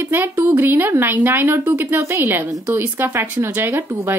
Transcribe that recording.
कितने हैं, 2 ग्रीन और 9, 9 और 2 कितने होते हैं 11, तो इसका फ्रैक्शन हो जाएगा 2 बाय।